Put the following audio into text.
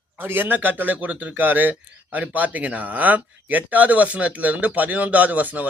அவர் என்ன கட்டளை கொடுத்துருக்காரு அப்படின்னு பார்த்தீங்கன்னா, 8வது வசனத்திலிருந்து 11வது வசனம்.